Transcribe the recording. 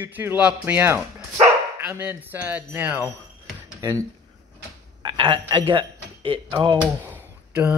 You two locked me out. I'm inside now, and I got it all done.